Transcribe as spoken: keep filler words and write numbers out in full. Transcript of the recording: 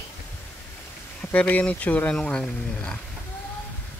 Pero yan itsura nung ano nila.